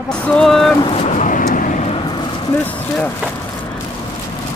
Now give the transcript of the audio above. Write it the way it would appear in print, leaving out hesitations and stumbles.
Så nu ska jag.